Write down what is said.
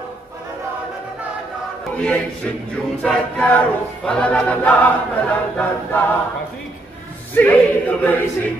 The ancient Yuletide carol, fa la la la la la la la la. See the blazing.